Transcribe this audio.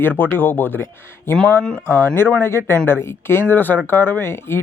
ಏರ್ಪೋರ್ಟಿಗೆ ಹೋಗ್ಬೋದು ರೀ. ವಿಮಾನ ನಿರ್ವಹಣೆಗೆ ಟೆಂಡರ್. ಕೇಂದ್ರ ಸರ್ಕಾರವೇ ಈ.